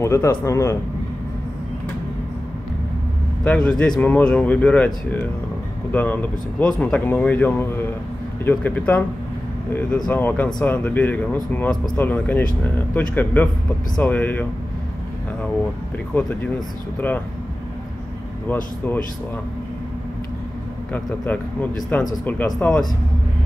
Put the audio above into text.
Вот это основное. Также здесь мы можем выбирать, куда нам, допустим, Лоцман. Так мы идем, идет капитан до самого конца, до берега. Ну, у нас поставлена конечная точка, Беф, подписал я ее. Вот, приход 11 утра 26 числа. Как-то так. Ну, дистанция сколько осталось.